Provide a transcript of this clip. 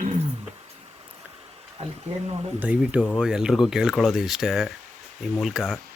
ಅಲ್ಲಿ ಕೇಳಿ ನೋಡು. ದಯವಿಟ್ಟು ಎಲ್ರಿಗೂ ಕೇಳ್ಕೊಳ್ಳೋದು ಇಷ್ಟೇ ಈ ಮೂಲಕ.